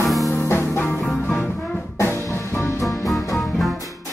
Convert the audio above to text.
(no speech)